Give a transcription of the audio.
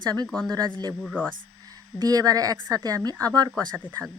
আমি গন্ধরাজ লেবুর রস দিয়ে এবারে একসাথে আমি আবার কষাতে থাকব।